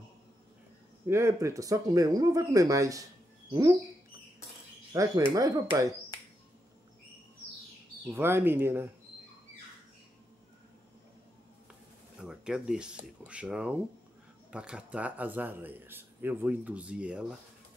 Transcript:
E aí, Preta, só comer uma ou vai comer mais? Hum? Vai comer mais, papai? Vai, menina. Ela quer descer o chão para catar as areias. Eu vou induzir ela.